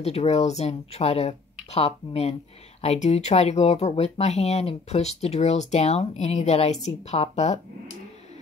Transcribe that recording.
The drills and try to pop them in. I do try to go over it with my hand and push the drills down, any that I see pop up.